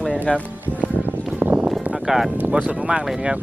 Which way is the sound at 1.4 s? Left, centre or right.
Right.